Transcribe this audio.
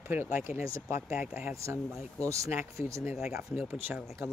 Put it like in a Ziploc bag that had some like little snack foods in there that I got from the open show, like a